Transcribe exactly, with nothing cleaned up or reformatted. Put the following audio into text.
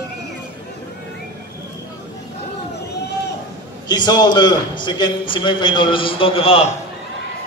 Hisol second semi-final result keva.